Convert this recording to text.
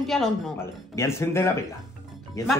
Limpiar el horno. Vale, voy a encender la vela.